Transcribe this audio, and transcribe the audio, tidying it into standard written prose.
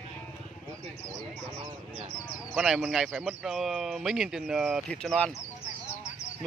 Con này một ngày phải mất mấy nghìn tiền thịt cho nó ăn.